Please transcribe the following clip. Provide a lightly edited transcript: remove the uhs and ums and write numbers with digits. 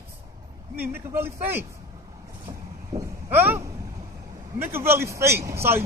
You need Nicorelli faith. Huh? Nicorelli faith. That's how you